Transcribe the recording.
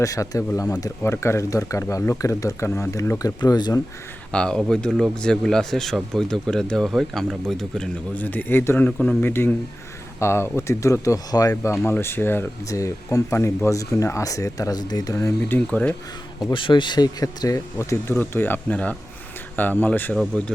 সাথে বলে আমাদের ওয়ার্কারের দরকার বা লোকের দরকার, আমাদের লোকের প্রয়োজন, অবৈধ লোক যেগুলো আছে সব বৈধ করে দেওয়া হয়, আমরা বৈধ করে নেব। যদি এই ধরনের কোনো মিটিং অতি দ্রুত হয় বা মালয়েশিয়ার যে কোম্পানি বসগুলো আছে তারা যদি এই ধরনের মিটিং করে, অবশ্যই সেই ক্ষেত্রে অতি দ্রুতই আপনারা মালয়েশিয়ার অবৈধ।